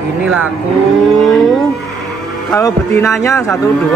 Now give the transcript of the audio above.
Ini laku. Kalau betinanya 1, 2,